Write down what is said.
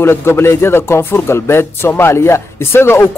Dowlad goboleedyada Koonfur Galbeed Soomaaliya, isaga oo.